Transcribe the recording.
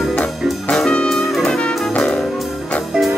(no speech)